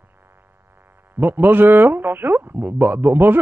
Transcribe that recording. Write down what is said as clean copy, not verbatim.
Bonjour. Bonjour. Bonjour.